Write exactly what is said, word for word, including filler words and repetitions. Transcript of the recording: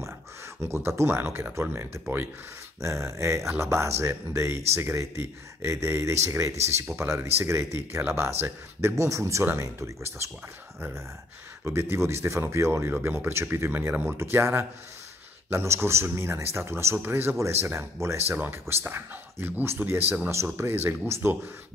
Un contatto umano che naturalmente poi eh, è alla base dei segreti e dei, dei segreti, se si può parlare di segreti, che è alla base del buon funzionamento di questa squadra. Eh, l'obiettivo di Stefano Pioli lo abbiamo percepito in maniera molto chiara. L'anno scorso il Milan è stato una sorpresa, vuole essere, vuole esserlo anche quest'anno. Il gusto di essere una sorpresa, il gusto